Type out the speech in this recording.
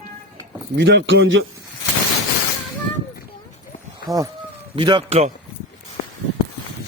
Bir dakika önce. Ha, bir dakika.